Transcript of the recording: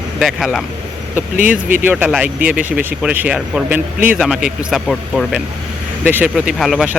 দেখালাম। তো প্লিজ ভিডিওটা লাইক দিয়ে বেশি বেশি করে শেয়ার করবেন, প্লিজ আমাকে একটু সাপোর্ট করবেন। দেশের প্রতি ভালোবাসা।